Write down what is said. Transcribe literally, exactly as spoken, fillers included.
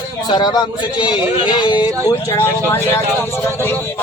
સર્વં શુચિ. ફૂલ ચડાવો. સુગંધિ.